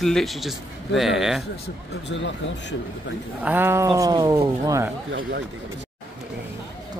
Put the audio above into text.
Literally just there. It was like an offshoot of the bank. Oh, right. The old lady.